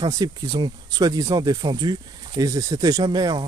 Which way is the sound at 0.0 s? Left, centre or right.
Centre.